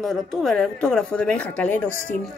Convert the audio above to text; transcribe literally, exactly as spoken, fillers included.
Lo tuve el autógrafo de Benja Calero sin.